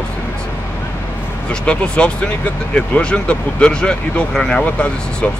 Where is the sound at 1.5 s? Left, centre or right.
Centre.